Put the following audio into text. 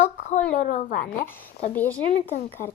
Pokolorowane, to bierzemy tę kartkę.